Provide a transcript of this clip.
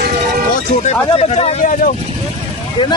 بہت چھوٹے بچے آ جا بچہ، آگے آ جاؤ۔ ایہناں۔